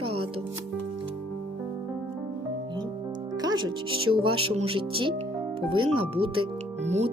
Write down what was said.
Пораду. Ну, кажуть, що у вашому житті повинна бути мудра.